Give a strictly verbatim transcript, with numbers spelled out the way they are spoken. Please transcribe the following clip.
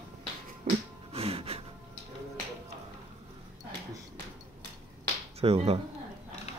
这有啥？